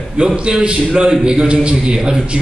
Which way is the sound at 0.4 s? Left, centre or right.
Right.